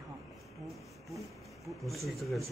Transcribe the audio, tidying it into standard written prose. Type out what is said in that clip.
不是这个。